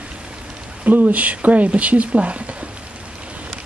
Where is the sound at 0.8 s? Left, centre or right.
Right.